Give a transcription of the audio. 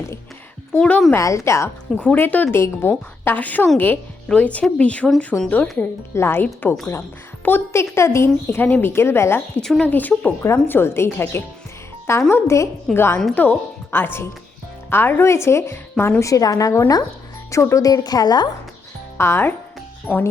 পুরো ম্যালটা ঘুরে তো দেখব, তার সঙ্গে রয়েছে ভীষণ সুন্দর লাইভ প্রোগ্রাম। প্রত্যেকটা দিন এখানে বিকেলবেলা কিছু না কিছু প্রোগ্রাম চলতেই থাকে, তার মধ্যে গান তো আছেই, আর রয়েছে মানুষের আনাগোনা, ছোটদের খেলা আর অনেক।